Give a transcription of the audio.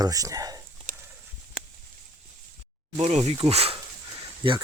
Rośnie. Borowików jak